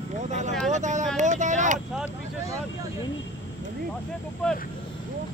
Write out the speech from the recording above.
बहुत आला, बहुत आला, बहुत आला। साथ पीछे साथ। ऊपर।